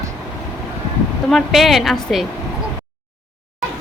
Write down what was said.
তোমার পেন আছে।